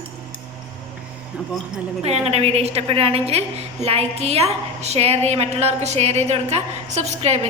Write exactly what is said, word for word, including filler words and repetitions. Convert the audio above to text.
അപ്പോൾ നല്ല വീഡിയോ. ഞങ്ങളുടെ വീഡിയോ ഇഷ്ടപ്പെടുകയാണെങ്കിൽ ലൈക്ക് ചെയ്യുക, ഷെയർ ചെയ്യുക, മറ്റുള്ളവർക്ക് ഷെയർ ചെയ്ത് കൊടുക്കുക, സബ്സ്ക്രൈബ്.